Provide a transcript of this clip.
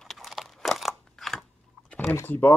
Empty box.